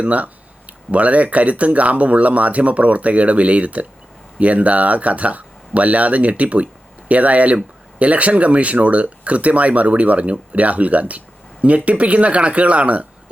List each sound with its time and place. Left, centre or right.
0.0 s speech: right